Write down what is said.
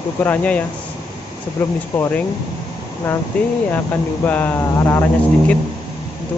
Ukurannya ya sebelum disporing. Nanti akan diubah arah-arahnya sedikit untuk